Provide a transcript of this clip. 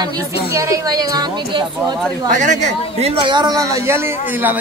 Ni siquiera iba a llegar a mis 18. ¿Crees que Gilda agarra a la Nayeli y la